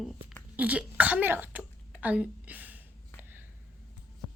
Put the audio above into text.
이게 카메라가 좀 안.